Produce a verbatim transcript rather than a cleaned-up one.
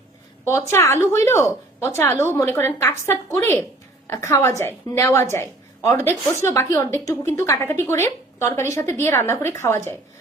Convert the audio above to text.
পচা আলু হইলো, পচা আলু মনে করেন কাটসাট করে খাওয়া যায়, নেওয়া যায়। অর্ধেক পচলো, বাকি অর্ধেকটুকু কিন্তু কাটাকাটি করে তরকারির সাথে দিয়ে রান্না করে খাওয়া যায়।